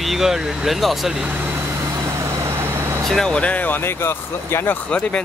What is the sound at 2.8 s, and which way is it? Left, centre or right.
Vehicle, right.